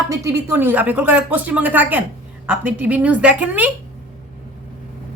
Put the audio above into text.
আপনি টিভিতেও নিউজ, আপনি কলকাতা পশ্চিমবঙ্গে থাকেন, আপনি টিভি নিউজ দেখেননি?